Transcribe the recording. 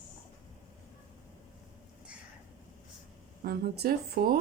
মান হচ্ছে 4।